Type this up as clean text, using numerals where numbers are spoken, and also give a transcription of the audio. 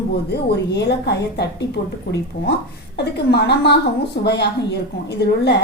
போது ஒரு ஏலக்காயை தட்டி போட்டு குடிப்போம். அதுக்கு மணமாகவும் சுவையாகவும் இருக்கும். இதில் உள்ள